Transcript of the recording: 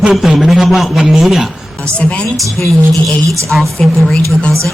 เพิ่มเติมไหมนะครับว่าวันนี้เนี่ย 7 to the 8th of February.